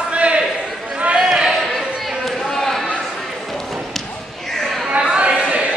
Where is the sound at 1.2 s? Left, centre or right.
Centre.